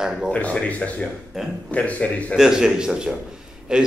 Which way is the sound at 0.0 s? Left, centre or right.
Centre.